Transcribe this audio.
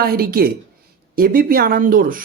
লাহিড়ীকে ABP আনন্দর।